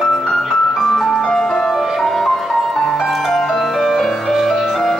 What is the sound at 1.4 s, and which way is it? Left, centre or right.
Music, left.